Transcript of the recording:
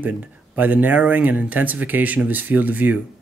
By the narrowing and intensification of his field of view.